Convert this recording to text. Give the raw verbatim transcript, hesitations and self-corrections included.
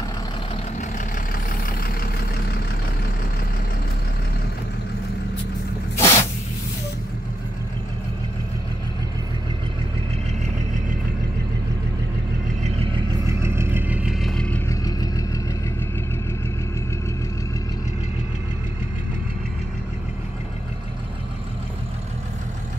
(no speech)